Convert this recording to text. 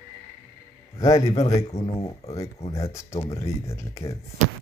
غالبا غيكون هاد التوم الريد، هاد الكنز.